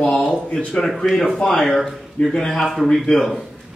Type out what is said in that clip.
Wall, it's going to create a fire, you're going to have to rebuild.